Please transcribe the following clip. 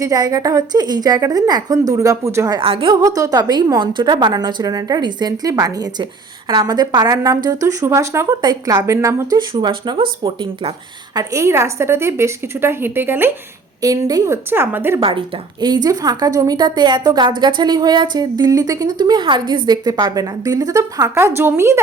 যে জায়গাটা হচ্ছে, এই জায়গাটাতে না এখন দুর্গা পুজো হয়, আগেও হতো, তবে এই মঞ্চটা বানানো ছিল না, এটা রিসেন্টলি বানিয়েছে। আর আমাদের পাড়ার নাম যেহেতু সুভাষনগর, তাই ক্লাবের নাম হচ্ছে সুভাষনগর স্পোর্টিং ক্লাব। আর এই রাস্তাটা দিয়ে বেশ কিছুটা হেঁটে গেলেই এন্ডেই হচ্ছে আমাদের বাড়িটা। এই যে ফাঁকা জমিটাতে এত গাছগাছালি হয়ে আছে, দিল্লিতে কিন্তু তুমি হারগিজ দেখতে পাবে না। দিল্লিতে তো ফাঁকা জমি।